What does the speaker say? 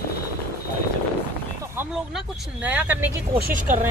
तो हम लोग ना कुछ नया करने की कोशिश कर रहे हैं।